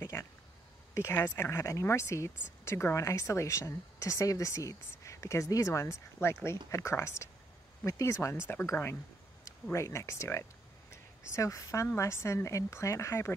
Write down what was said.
Again, because I don't have any more seeds to grow in isolation to save the seeds, because these ones likely had crossed with these ones that were growing right next to it. So fun lesson in plant hybridizing.